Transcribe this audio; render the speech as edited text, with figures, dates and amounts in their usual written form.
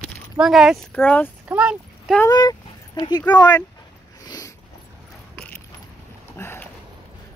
Come on, guys, girls, come on, Dollar. Gotta keep going.